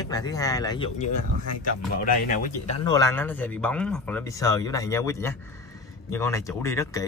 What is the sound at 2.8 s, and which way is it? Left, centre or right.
Speech, centre.